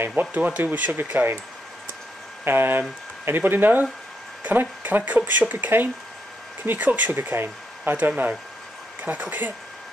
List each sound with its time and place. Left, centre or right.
0.1 s speech: right
2.4 s speech: right